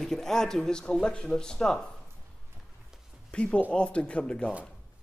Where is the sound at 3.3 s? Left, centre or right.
Centre.